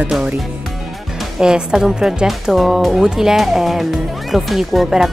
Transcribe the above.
È stato un progetto utile e proficuo per